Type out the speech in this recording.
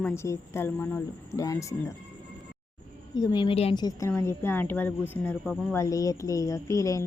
మంచిగా ఇస్తారు మనోళ్ళు డ్యాన్సింగ్. ఇక మేమే డ్యాన్స్ చేస్తున్నామని చెప్పి ఆంటీ వాళ్ళు కూర్చున్నారు. పాపం వాళ్ళు వేయట్లే, ఇక ఫీల్ అయ్యింది.